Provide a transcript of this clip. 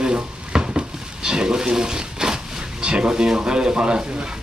切个张，切个张，彼个拍来。